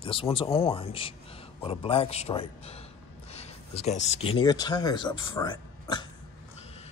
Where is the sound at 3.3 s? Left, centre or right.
Centre.